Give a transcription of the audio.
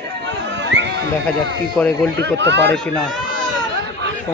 দেখা যাক কি করে গোলটি করতে পারে কিনা।